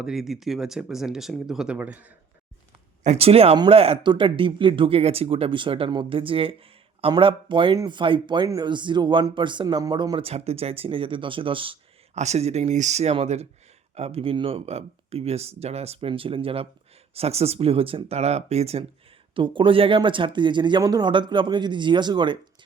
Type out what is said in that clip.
এই দ্বিতীয় ব্যাচের প্রেজেন্টেশন কিন্তু হতে পারে। অ্যাকচুয়ালি আমরা এতটা ডিপলি ঢুকে গেছি গোটা বিষয়টার মধ্যে যে আমরা 0.5, 0.01% নাম্বারও আমরা ছাড়তে চাইছি না, যাতে 10-এ 10 আসে, যেটা এখানে এসছে আমাদের বিভিন্ন প্রিভিয়াস যারা অ্যাসপিরেন্ট ছিলেন, যারা সাকসেসফুলি হয়েছেন, তারা পেয়েছেন। তো কোনো জায়গায় আমরা ছাড়তে চাইছি না। যেমন ধরুন, হঠাৎ করে আপনাকে যদি জিজ্ঞাসা করে।